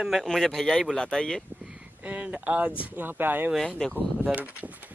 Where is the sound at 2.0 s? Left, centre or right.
Right.